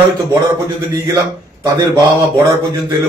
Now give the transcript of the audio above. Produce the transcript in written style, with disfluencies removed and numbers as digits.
হয়তো বর্ডার পর্যন্ত নিয়ে গেলাম, তাদের বাবা মা বর্ডার পর্যন্ত এলো।